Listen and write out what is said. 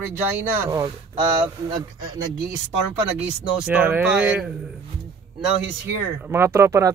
Regina. Oh. Nag-i-storm pa, nag-i-snowstorm pa, and now he's here. Mga tropa natin.